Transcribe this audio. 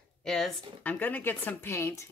Is I'm going to get some paint.